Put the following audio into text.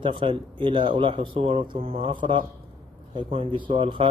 أنتقل إلى ألاحظ صور ثم أقرأ. هيكون عندي سؤال.